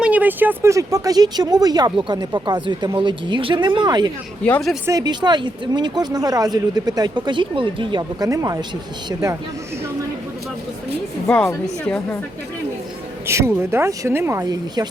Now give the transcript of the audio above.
Мені весь час пишуть: покажіть, чому ви яблука не показуєте молоді. Їх же немає. Я вже все обійшла, і мені кожного разу люди питають: покажіть молоді яблука. Немає ж їх іще, да. Яблуки для мене будут в августе месяце. В августе, ага. С октября месяца. Чули, да, що немає їх. Я ж